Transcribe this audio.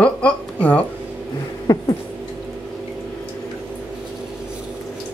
Oh, no.